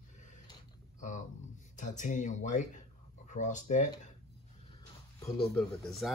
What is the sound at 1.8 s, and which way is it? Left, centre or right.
Speech, left.